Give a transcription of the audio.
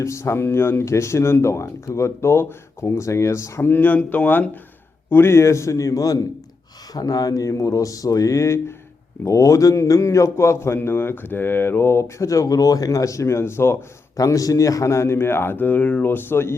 23년 계시는 동안, 그것도 공생애 3년 동안 우리 예수님은 하나님으로서의 모든 능력과 권능을 그대로 표적으로 행하시면서 당신이 하나님의 아들로서.